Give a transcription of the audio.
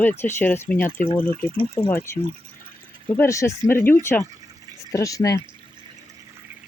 Це ще раз міняти воду тут. Ну, побачимо. По-перше, смердюча страшне.